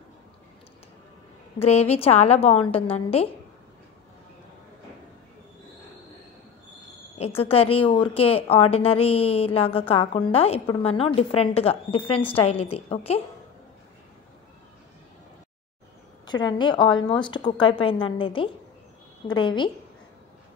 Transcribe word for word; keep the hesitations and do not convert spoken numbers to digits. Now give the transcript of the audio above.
Gravy చాలా బాగుంటుందండి. Egg curry ఊరికే ఆర్డినరీ లాగా కాకుండా ఇప్పుడు మనం డిఫరెంట్గా, డిఫరెంట్ స్టైల్ ఇది. ఓకే, చూడండి ఆల్మోస్ట్ కుక్ అయిపోయిందండి ఇది గ్రేవీ.